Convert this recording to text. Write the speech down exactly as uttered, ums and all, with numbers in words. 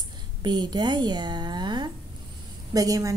Beda ya. Bagaimana?